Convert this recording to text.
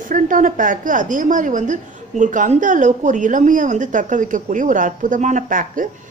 டிஃப்ரெண்ட்டான பேக்கு. அதே மாதிரி வந்து உங்களுக்கு அந்த அளவுக்கு ஒரு இளமையை வந்து தக்க வைக்கக்கூடிய ஒரு அற்புதமான பேக்கு.